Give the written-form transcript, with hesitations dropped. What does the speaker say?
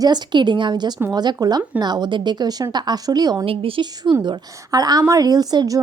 Just kidding, আমি just মজা করলাম না, ওদের ডেকোরেশনটা আসলেই অনেক বেশি সুন্দর। আর আমার রিলসের জন্য।